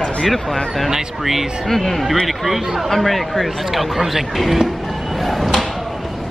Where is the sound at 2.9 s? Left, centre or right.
Centre.